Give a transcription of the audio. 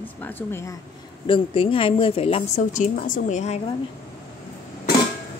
Mã số 12. Đường kính 20,5, sâu 9, mã số 12 các bác nhé.